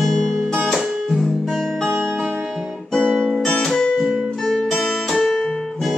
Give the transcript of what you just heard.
(no speech)